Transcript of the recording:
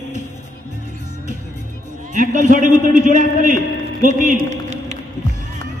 একদম সঠিক উত্তরটি, জোরে হাততালি। কোকিল।